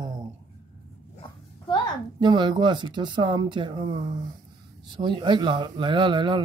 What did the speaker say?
可能因為佢嗰日食咗三隻啊嘛，所以嗱嚟啦嚟啦。